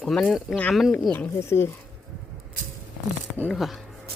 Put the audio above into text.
มันงามมันหยังซื่อๆ ดูค่ะ